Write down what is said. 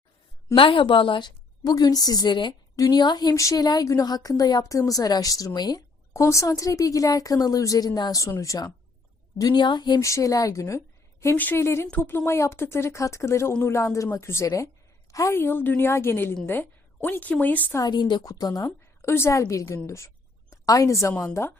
Merhabalar. Bugün sizlere Dünya Hemşireler Günü hakkında yaptığımız araştırmayı Konsantre Bilgiler kanalı üzerinden sunacağım. Dünya Hemşireler Günü, hemşirelerin topluma yaptıkları katkıları onurlandırmak üzere her yıl dünya genelinde 12 Mayıs tarihinde kutlanan özel bir gündür. Aynı zamanda